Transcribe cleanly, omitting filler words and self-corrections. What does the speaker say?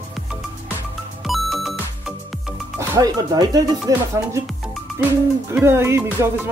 はい、大体ですね、30分ぐらい水合わせしま